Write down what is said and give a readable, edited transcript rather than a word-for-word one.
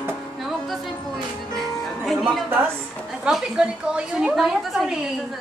Namuktas may po eh. Namaktas? Traffic gani ko yun. Bayad ka rin.